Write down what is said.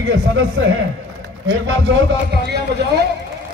के सदस्य हैं। एक बार जोरदार तालियां बजाओ।